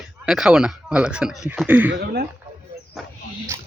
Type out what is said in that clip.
খাবো না, ভালো লাগছে না।